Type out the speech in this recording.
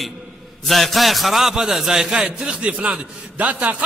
ذایقه یې خرابه ده، ذایقه یې تریخ دی، فلان دی. دا طاقت.